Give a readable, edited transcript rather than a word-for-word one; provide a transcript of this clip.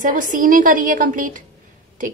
है वो सी ने करी है कंप्लीट। ठीक।